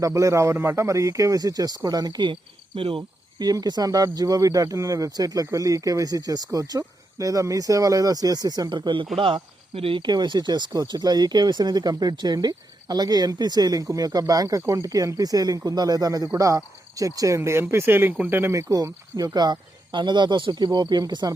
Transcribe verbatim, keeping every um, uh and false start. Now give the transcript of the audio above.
డబ్బులే రావన్నమాట. మరి ఈకేవైసీ చేసుకోవడానికి మీరు PM Kisan dot gov dot in అనే వెబ్సైట్లోకి వెళ్ళి ఈకేవైసీ చేసుకోవచ్చు. లేదా మీ సేవ లేదా సిఎస్సి సెంటర్కి వెళ్ళి కూడా మీరు ఈకేవైసీ చేసుకోవచ్చు. ఇట్లా ఈకేవైసీ అనేది కంప్లీట్ చేయండి. అలాగే ఎన్పిసిఐ లింక్, మీ యొక్క బ్యాంక్ అకౌంట్కి ఎన్పిసిఐ లింక్ ఉందా లేదా అనేది కూడా చెక్ చేయండి. ఎన్పిసిఐ లింక్ ఉంటేనే మీకు ఈ యొక్క అన్నదాత సుఖీభవ, పిఎం కిసాన్.